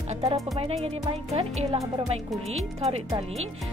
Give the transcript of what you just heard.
Antara permainan yang dimainkan ialah bermain guli, tarik tali,